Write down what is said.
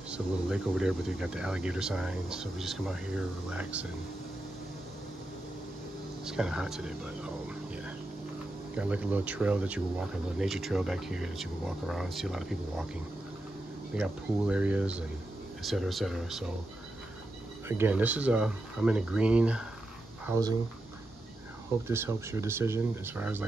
It's a little lake over there, but they got the alligator signs. So we just come out here, relax, and it's kind of hot today, but yeah. Got like a little trail that you can walk, a little nature trail back here that you can walk around. See a lot of people walking. They got pool areas and et cetera, et cetera. So again, this is I'm in a green housing. Hope this helps your decision as far as like.